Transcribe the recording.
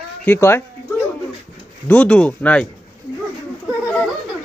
কি কয়? দুদু নাই।